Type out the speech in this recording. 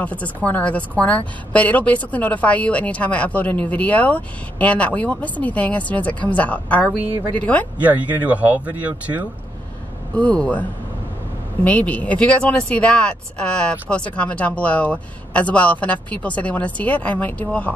If it's this corner or this corner, but it'll basically notify you anytime I upload a new video, and that way you won't miss anything as soon as it comes out. Are we ready to go in? Yeah, are you gonna do a haul video too? Ooh, maybe. If you guys want to see that, post a comment down below as well. If enough people say they want to see it, I might do a haul.